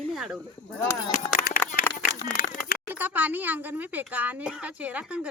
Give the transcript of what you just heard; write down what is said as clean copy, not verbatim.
अडवलं. का पानी आंगन में फेंका, अनिल का चेहरा कंगन.